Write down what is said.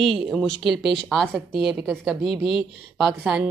मुश्किल पेश आ सकती है, because कभी भी पाकिस्तान।